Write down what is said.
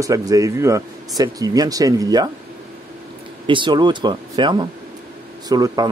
Là que vous avez vu, celle qui vient de chez Nvidia. Et sur l'autre ferme, sur l'autre, pardon.